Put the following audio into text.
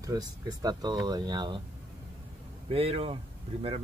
Es que está todo dañado. Pero primero.